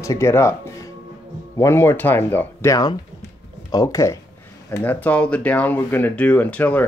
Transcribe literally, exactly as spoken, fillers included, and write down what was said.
To get up. One more time though. Down. Okay. And that's all the down we're gonna do until her